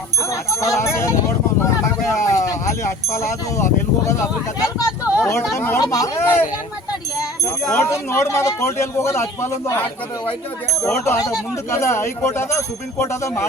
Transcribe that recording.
ಅಟ್ಪಾಲ್ ಆಸೆ ನೋಡ್ಮ, ಅಲ್ಲಿ ಅಟ್ಪಾಲ್ ಅದು ಎಲ್ಗ್ ಹೋಗೋದು ಅದ್ರ ಕತೆ. ಕೋರ್ಟ್ ನೋಡ್ಮ, ಕೋರ್ಟ್ ನೋಡ್ಮ, ಅದು ಕೋರ್ಟ್ ಎಲ್ಗ್ ಹೋಗೋದು ಅಟ್ಪಾಲ್ ಒಂದು ಕೋರ್ಟ್ ಅದ ಮುಂದಕ್ಕೆ ಅದ, ಹೈಕೋರ್ಟ್ ಅದ, ಸುಪ್ರೀಂ ಕೋರ್ಟ್ ಅದ.